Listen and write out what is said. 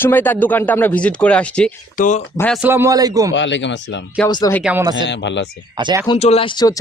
সময় তার দোকানটা আমরা ভিজিট করে আসছি। তো ভাই আসসালামু আলাইকুম। ওয়ালাইকুম আসসালাম। কি অবস্থা ভাই, কেমন আছেন? হ্যাঁ, ভালো আছি। আচ্ছা, এখন চলে আসছে হচ্ছে।